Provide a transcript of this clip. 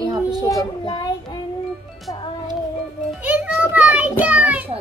यहाँ पे सो।